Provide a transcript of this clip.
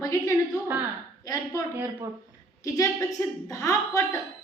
बघितले ना तू? हा. एअरपोर्ट. एअरपोर्ट. तिच्यापेक्षा 10 पट.